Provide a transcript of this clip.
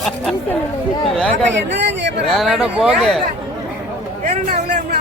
வேணாட போங்க. வேணும்னா.